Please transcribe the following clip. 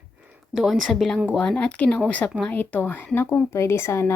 doon sa bilangguan at kinausap nga ito na kung pwede sana.